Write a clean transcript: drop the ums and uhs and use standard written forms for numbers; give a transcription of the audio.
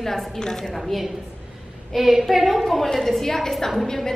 Y las herramientas. Pero, como les decía, está muy bien.